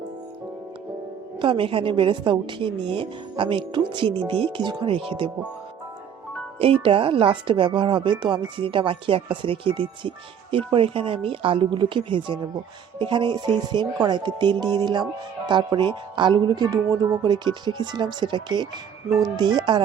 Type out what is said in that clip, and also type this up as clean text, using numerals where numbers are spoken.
তো আমি এখানে বেরেস্তা উঠিয়ে নিয়ে আমি একটু চিনি দিয়ে কিছুক্ষণ রেখে দেব। এইটা লাস্টে ব্যবহার হবে, তো আমি চিনিটা মাখিয়ে একপাশে রেখে দিচ্ছি। এরপর এখানে আমি আলুগুলোকে ভেজে নেব। এখানে সেই সেম কড়াইতে তেল দিয়ে দিলাম। তারপরে আলুগুলোকে ডুমো ডুমো করে কেটে রেখেছিলাম, সেটাকে নুন দিয়ে আর